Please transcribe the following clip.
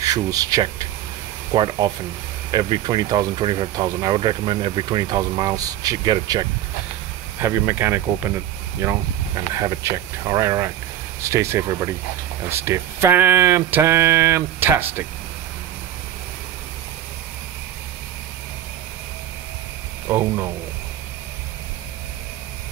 Shoes checked quite often, every 20,000, 25,000. I would recommend every 20,000 miles, get it checked. Have your mechanic open it, and have it checked. All right, all right. Stay safe, everybody, and stay fantastic. Oh no.